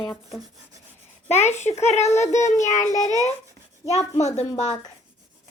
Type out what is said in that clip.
Yaptı. Ben şu karaladığım yerleri yapmadım bak.